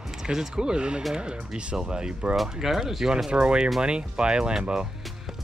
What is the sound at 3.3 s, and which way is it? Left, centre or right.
Speech, right.